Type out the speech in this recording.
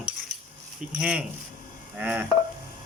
พริกแห้ง